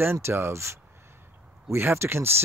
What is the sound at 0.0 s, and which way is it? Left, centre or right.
Speech, right.